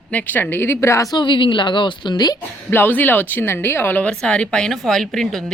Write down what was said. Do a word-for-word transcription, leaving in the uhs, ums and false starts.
Next అండి, ఇది brasso weaving లాగా వస్తుంది. బ్లౌజ్ ఇలా వచ్చిందండి. All over sorry పైన ఫాయిల్ ప్రింట్ ఉంది.